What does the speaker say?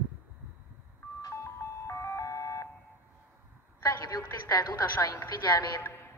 Felhívjuk tisztelt utasaink figyelmét!